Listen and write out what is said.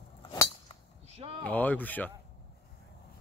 어이, good shot.